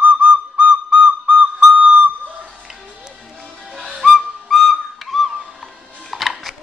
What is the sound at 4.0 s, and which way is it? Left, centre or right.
Whistle, centre.